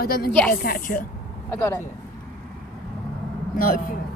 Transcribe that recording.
I don't think you can catch it. I got it. No.